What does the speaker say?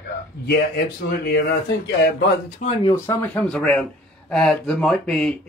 Yeah, absolutely. And I think by the time your summer comes around, there might be